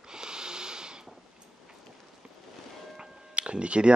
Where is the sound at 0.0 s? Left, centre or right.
Centre.